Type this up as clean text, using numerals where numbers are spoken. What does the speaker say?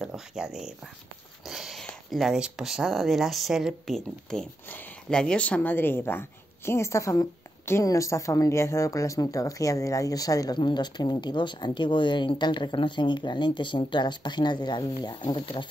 Mitología de Eva. La desposada de la serpiente. La diosa madre Eva. ¿Quién no está familiarizado con las mitologías de la diosa de los mundos primitivos? Antiguo y oriental reconocen equivalentes en todas las páginas de la Biblia. En cuanto a las